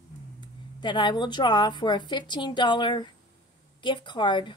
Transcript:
That I will draw for a $15 gift card.